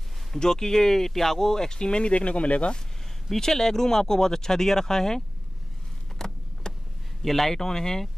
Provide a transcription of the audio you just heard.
जो कि ये टियागो XT में नहीं देखने को मिलेगा। पीछे लेग रूम आपको बहुत अच्छा दिया रखा है। ये लाइट ऑन है।